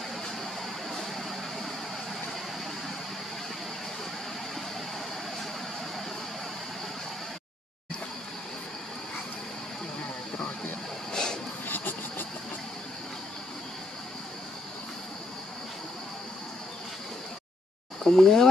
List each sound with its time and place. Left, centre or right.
0.9 s vehicle: centre
11.1 s a sound: centre
11.6 s vehicle: left
18.0 s speech: centre